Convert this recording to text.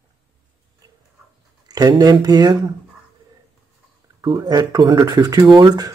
10 ampere at 250 volt.